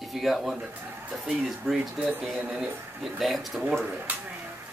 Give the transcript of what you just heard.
If you got one that the feet is bridged up in, then it damps the water up.